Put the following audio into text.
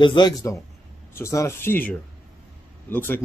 His legs don't. So it's not a seizure. It looks like.